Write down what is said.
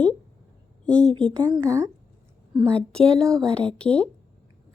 ఈ విధంగా మధ్యలో వరకే.